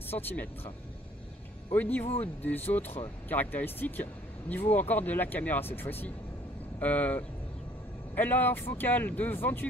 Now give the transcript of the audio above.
cm. Au niveau des autres caractéristiques, niveau encore de la caméra cette fois-ci, elle a un focal de 28.